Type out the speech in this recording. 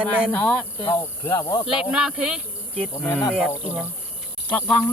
แม่น เนาะ เก้าเครือบ่ เล็กมากคือ 7 8 อีหยัง จอกกอง